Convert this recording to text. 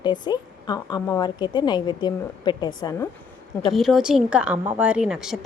పెట్టేసి అమ్మవారికి అయితే నైవేద్యం పెట్టేశాను. ఇంకా ఈరోజు ఇంకా అమ్మవారి నక్షత్రం.